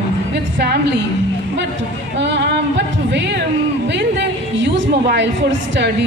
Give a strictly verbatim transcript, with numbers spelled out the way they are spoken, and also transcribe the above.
With family, but uh, um, but when, when they use mobile for study.